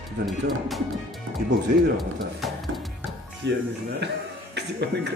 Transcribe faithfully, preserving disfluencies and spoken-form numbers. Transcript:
Это не то. И Бог заиграл, вот так. Я не знаю, где он играет.